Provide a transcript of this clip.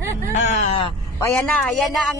Ah, o yan na ang.